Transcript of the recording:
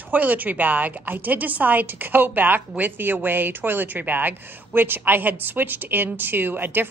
Toiletry bag, I did decide to go back with the Away toiletry bag, which I had switched into a different.